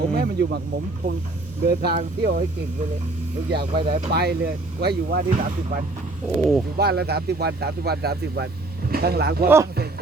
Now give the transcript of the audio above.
ผมให้มันอยู่หมักหมมคงเดินทางเที่ยวให้เก่งไปเลยลูกอยากไปไหนไปเลย ไว้อยู่บ้านที่30 วัน โอ้ อยู่บ้านละ30 วัน30 วัน30 วันข้างหลังพอล้างเสร็จ